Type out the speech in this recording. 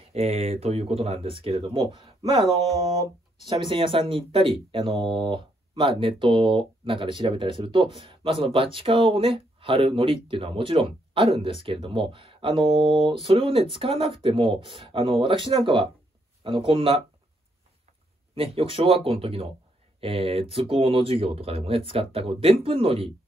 ということなんですけれども、まあ、三味線屋さんに行ったり、まあ、ネットなんかで調べたりすると、まあ、そのバチカをね、貼る糊っていうのはもちろんあるんですけれども、それをね、使わなくても、私なんかは、こんな、ね、よく小学校の時の、図工の授業とかでもね、使った、こう、でんぷん糊。